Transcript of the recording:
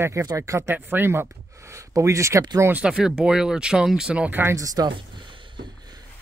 Back after I cut that frame up. But we just kept throwing stuff here, boiler chunks and all kinds of stuff.